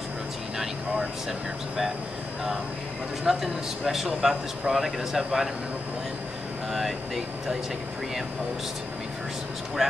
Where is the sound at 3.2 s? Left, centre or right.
Centre.